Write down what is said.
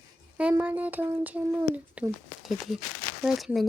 Emanet oyuncağımı unuttum dedi. Öğretmenim.